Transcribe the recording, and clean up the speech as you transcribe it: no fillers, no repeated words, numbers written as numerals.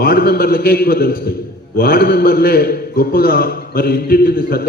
Ward మెంబర్లకే ఎక్కువ తెలుస్తాయి. Ward మెంబర్లే గొప్పగా మరి ఇంటింటిని.